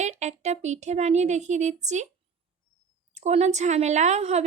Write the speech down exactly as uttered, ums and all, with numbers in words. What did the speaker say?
একটা পিঠে বানিয়ে দেখিয়ে দিচ্ছি, কোনো ঝামেলা হবে।